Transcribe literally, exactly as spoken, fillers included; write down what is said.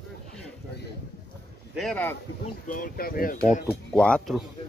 Zerado, segundo dono, um ponto quatro.